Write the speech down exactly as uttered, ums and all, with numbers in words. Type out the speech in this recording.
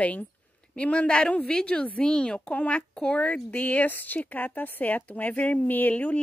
Me mandaram um videozinho com a cor deste catasetum. É vermelho.